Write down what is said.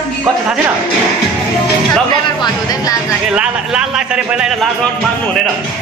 कति थाहा छैन? लगभग ए लाज लाग्छ अरे पहिला, होइन लाज मान्नु हुँदैन।